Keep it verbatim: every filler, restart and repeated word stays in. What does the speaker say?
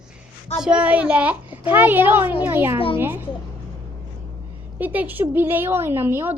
Şöyle her yere oynuyor yani. Bir tek şu bileği oynamıyor.